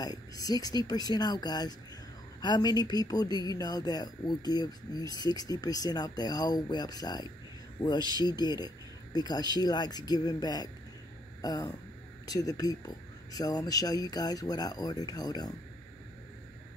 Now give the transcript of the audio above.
60% off, guys. How many people do you know that will give you 60% off their whole website? Well, she did it because she likes giving back to the people. So I'm going to show you guys what I ordered. Hold on.